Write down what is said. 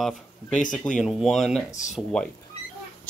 Off basically in one swipe.